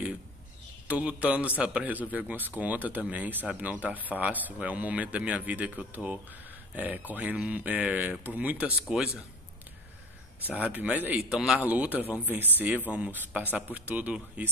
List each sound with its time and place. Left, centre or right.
0.8 s a man's voice: centre
8.8 s a man's voice: centre
10.4 s speech: right
11.1 s a man's voice: centre
11.6 s speech: right